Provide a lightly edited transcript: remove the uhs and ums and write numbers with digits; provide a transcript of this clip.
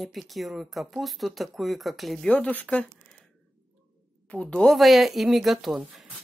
Я пикирую капусту, такую как лебедушка, пудовая и мегатон.